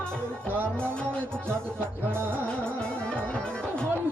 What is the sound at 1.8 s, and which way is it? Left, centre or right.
Music, right.